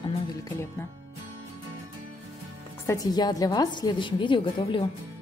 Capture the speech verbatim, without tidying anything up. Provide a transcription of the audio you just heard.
Оно великолепно. Кстати, я для вас в следующем видео готовлю.